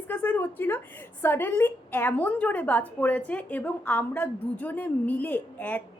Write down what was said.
Discussion হচ্ছিল, suddenly এমন জোরে বাজ পড়েছে এবং আমরা দুজনে মিলে এত।